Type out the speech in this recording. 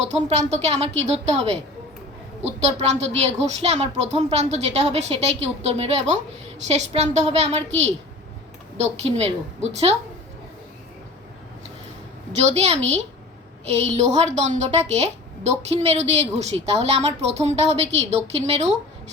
প্রথম প্রান্তকে আমার কি ধরতে হবে? উত্তর প্রান্ত দিয়ে ঘষলে আমার প্রথম প্রান্ত যেটা হবে সেটাই কি উত্তর মেরু, এবং শেষ প্রান্ত হবে আমার কি দক্ষিণ মেরু, বুঝছো? যদি আমি এই লোহার দণ্ডটাকে দক্ষিণ মেরু দিয়ে ঘষি তাহলে আমার প্রথমটা হবে কি দক্ষিণ মেরু,